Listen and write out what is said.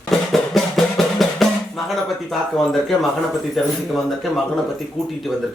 மகனை பத்தி பார்க்க வந்திருக்கேன், மகனை பத்தி தெரிஞ்சுக்க வந்திருக்கேன், மகனை பத்தி கூட்டிட்டு வந்திருக்கேன்.